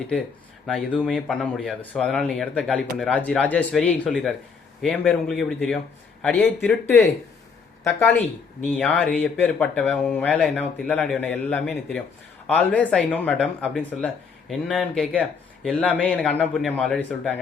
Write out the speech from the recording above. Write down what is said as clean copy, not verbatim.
நான் எதுவுமே பண்ண முடியாது. ஸோ அதனால் நீ இடத்த காலி பண்ணு. ராஜேஸ்வரி சொல்லிடுறாரு. என் பேர் உங்களுக்கு எப்படி தெரியும்? அடியே திருட்டு தக்காளி, நீ யாரு, எப்பேற்பட்டவ, உன் மேலே என்ன தில்லலாண்டி என்ன எல்லாமே எனக்கு தெரியும். Always I know madam அப்படின்னு சொல்ல, என்னன்னு கேட்க எல்லாமே எனக்கு அன்னபூர்ணி அம்மா ஆல்ரெடி சொல்லிட்டாங்க.